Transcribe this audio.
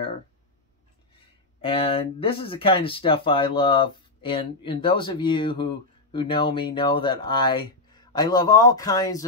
And this is the kind of stuff I love. And those of you who know me know that I love all kinds.